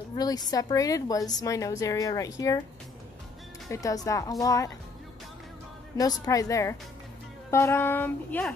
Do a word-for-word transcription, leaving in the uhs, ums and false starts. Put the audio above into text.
Really separated was my nose area right here. It does that a lot. No surprise there. But, um, yeah.